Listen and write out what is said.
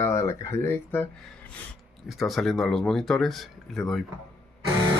De la caja directa. Está saliendo a los monitores y le doy.